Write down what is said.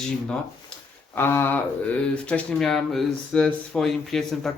Zimno. A wcześniej miałem ze swoim piecem taką.